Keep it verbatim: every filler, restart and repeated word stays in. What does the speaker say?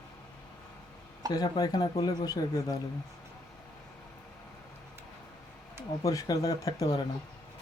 পেশাব পায়খানা করলে পরিষ্কার করে দেওয়া লাগবে, অপরিষ্কার জায়গা থাকতে পারে না।